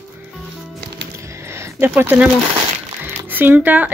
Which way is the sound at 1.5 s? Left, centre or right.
Right.